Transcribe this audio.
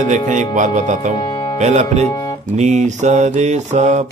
देखें, एक बार बताता हूँ। पहला फ्रेज नी सा रे सा।